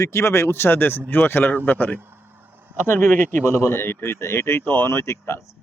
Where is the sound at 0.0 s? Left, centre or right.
Left.